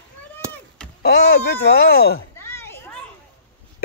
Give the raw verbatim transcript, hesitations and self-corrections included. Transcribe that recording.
Oh, good throw.